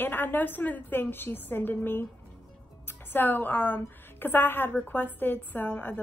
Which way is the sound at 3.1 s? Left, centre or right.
Left.